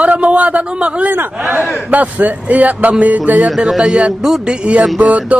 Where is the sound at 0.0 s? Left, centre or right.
Right.